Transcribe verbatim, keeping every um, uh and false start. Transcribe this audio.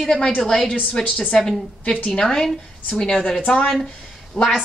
That my delay just switched to seven fifty-nine, so we know that it's on. Last